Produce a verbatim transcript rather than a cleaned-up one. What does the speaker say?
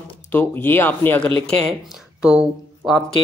तो ये आपने अगर लिखे हैं तो आपके।